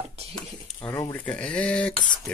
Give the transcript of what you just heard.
Рубрика «Эксперимент».